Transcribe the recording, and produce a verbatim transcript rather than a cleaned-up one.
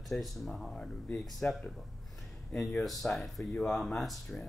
Meditation of my heart would be acceptable in your sight, for you are my strength.